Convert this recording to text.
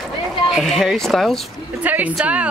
A Harry Styles? It's Harry Styles.